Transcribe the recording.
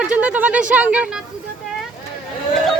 পর্যন্ত তোমাদের সঙ্গে।